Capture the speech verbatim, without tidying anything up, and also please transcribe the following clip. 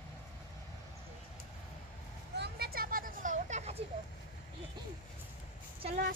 রংটা চাপা দিল, ওটা খাচ্ছিল। চলো।